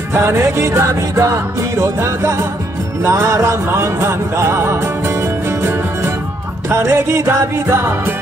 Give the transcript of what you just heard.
탄핵이 답이다. 이러다가 나라 망한다. 탄핵이 답이다.